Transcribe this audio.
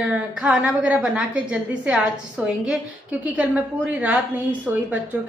खाना वगैरह बना के जल्दी से आज सोएंगे, क्योंकि कल मैं पूरी रात नहीं सोई बच्चों।